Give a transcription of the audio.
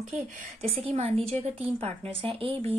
Okay, जैसे कि मान लीजिए अगर तीन पार्टनर्स हैं A B.